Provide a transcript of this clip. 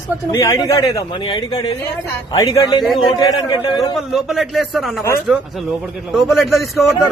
నీ ID card ఏదమ్మా? నీ ఐడి కార్డ్ ఏది? ఐడి కార్డ్ లేదు, నువ్వు ఓటు వేయడానికి ఎట్లా? లోపల ఎట్లా వేస్తారు అన్న? ఫస్ట్ అసలు లోపలికి ఎట్లా? లోపల ఎట్లా తీసుకోవతారు?